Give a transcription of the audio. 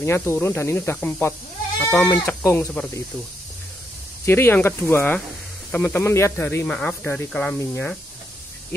Turun dan ini sudah kempot atau mencekung seperti itu. Ciri yang kedua, teman-teman lihat dari, maaf, dari kelaminnya.